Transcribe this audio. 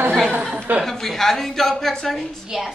Have we had any Dogpack sightings? Yes.